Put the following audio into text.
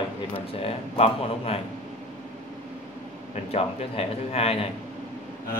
Thì mình sẽ bấm vào nút này, mình chọn cái thẻ thứ hai này.